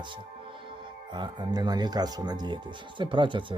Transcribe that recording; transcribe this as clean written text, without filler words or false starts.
А не на лікарство надіятися. Це праця, це.